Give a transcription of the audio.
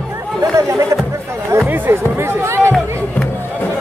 Νομίζεις.